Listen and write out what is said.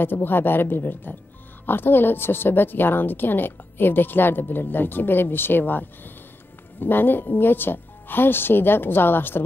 Bu xəbəri bilmirdilər. Artıq elə söz-söhbət yarandı ki, yəni evdəkilər də bilirdilər ki, belə bir şey var. Məni ümumiyyətcə hər şeydən uzaqlaşdırmağa.